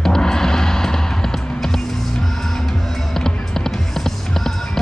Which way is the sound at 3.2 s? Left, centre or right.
Centre.